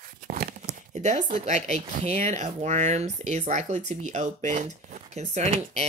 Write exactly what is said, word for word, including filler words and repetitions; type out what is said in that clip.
It does look like a can of worms is likely to be opened concerning